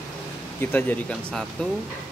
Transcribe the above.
Kita jadikan satu.